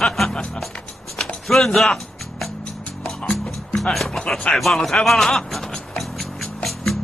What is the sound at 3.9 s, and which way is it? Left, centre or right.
Speech, centre.